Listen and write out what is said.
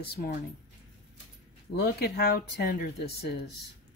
This morning. Look at how tender this is.